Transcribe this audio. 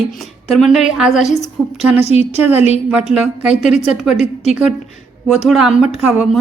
तर मंडळी, आज अशीच खूप छान अशी इच्छा झाली, वाटलं काहीतरी चटपटीत तिखट व थोडं आंबट खावं.